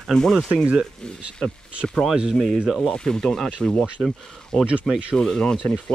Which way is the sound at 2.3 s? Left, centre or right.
Centre.